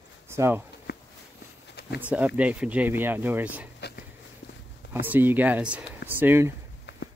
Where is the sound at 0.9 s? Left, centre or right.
Left.